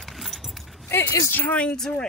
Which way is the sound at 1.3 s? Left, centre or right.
Left.